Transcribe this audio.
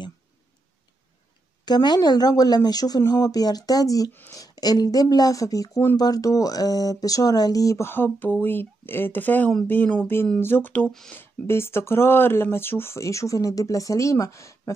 كمان الرجل لما يشوف ان هو بيرتدي الدبلة فبيكون برضو بشارة ليه بحب وتفاهم بينه وبين زوجته باستقرار لما يشوف ان الدبلة سليمة.